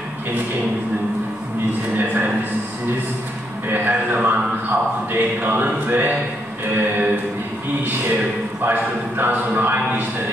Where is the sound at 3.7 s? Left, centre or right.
Right.